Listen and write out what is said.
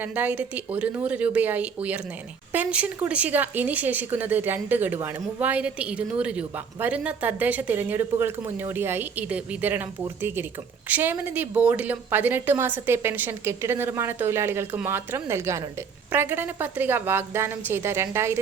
2100 രൂപയായി ഉയർന്നേനെ. പെൻഷൻ കുടിശ്ശിക ഇനി ശേഷിക്കുന്നത് 2 ഗഡുവാണ്, 3200 രൂപ. വരുന്ന തദ്ദേശ തിരഞ്ഞെടുപ്പുകൾക്ക് മുന്നോടിയായി ഇത് വിതരണം പൂർത്തീകരിക്കും. ക്ഷേമനിധി ബോർഡിലും 18 മാസത്തെ പെൻഷൻ കെട്ടിട നിർമ്മാണ തൊഴിലാളികൾക്ക് മാത്രം നൽകാനുണ്ട്. പ്രകടന പത്രിക വാഗ്ദാനം ചെയ്ത 2000.